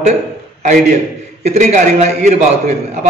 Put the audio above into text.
Ideal. ഇത്രയും കാര്യങ്ങളാണ് ഈ ഒരു ഭാഗത്ത് വരുന്നത്. അപ്പൊ.